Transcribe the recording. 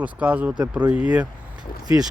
Розказувати про її фішки.